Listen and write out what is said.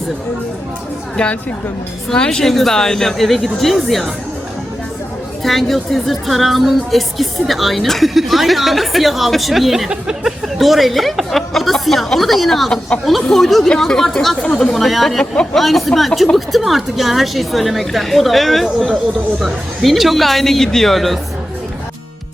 Gerçekten öyle. Her Sana bir şey şeyimiz aynı. göstereceğim. Eve gideceğiz ya. Tangle Teezer tarağımın eskisi de aynı. Aynı anda siyah almışım yeni. Doreli. O da siyah. Onu da yeni aldım. Onu koyduğu gün aldım, artık atmadım ona yani. Aynısı ben. Çünkü bıktım artık yani her şeyi söylemekten. O da, o da, o da, o da, o da. Benim Çok aynı gençliğim. gidiyoruz.